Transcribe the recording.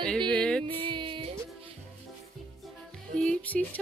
Evet. Hepsi.